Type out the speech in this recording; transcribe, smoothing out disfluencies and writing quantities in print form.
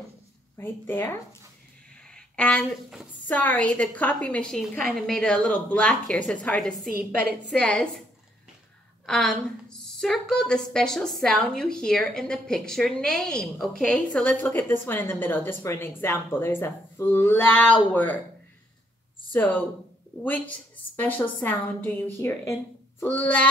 Right there. And sorry, the copy machine kind of made it a little black here, so it's hard to see, but it says, circle the special sound you hear in the picture name, okay? So let's look at this one in the middle just for an example. There's a flower. So which special sound do you hear in flower?